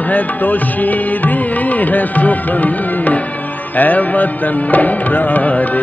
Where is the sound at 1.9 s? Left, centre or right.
Left.